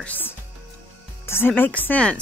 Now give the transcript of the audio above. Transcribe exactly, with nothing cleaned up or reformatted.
Does it make sense?